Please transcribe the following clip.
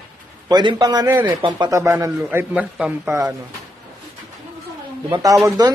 Pwedeng pang ano yan eh, pampataba ng ay, pampa ano. Di ba tawag doon?